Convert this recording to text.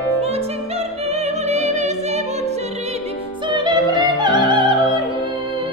Voci ingannevoli, visi bugiardini, sono.